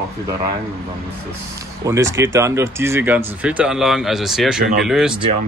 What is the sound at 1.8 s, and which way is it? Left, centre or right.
Speech, centre.